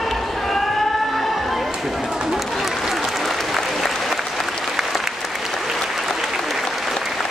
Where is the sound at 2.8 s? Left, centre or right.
Centre.